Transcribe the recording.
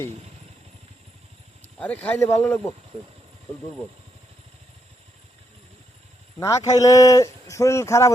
আরে খাইলে ভালো লাগবো, শরীর দুর্বল। না খাইলে শরীর খারাপ।